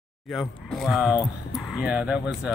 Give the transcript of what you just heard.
Go. Wow. Yeah, that was.